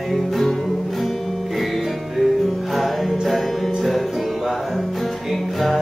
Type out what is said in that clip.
รู้ เกือบลืมหายใจเมื่อเธอเข้ามาใกล้